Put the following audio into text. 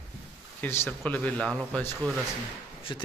Kelishtirib qilib beriladi, aloqaga chiqaverasizlar. O'sha.